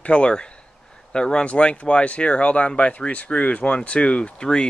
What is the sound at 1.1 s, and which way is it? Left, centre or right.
Speech, left.